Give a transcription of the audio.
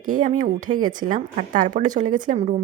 আমি উঠে গেছিলাম আর তারপরে চলে গেছিলাম রুম।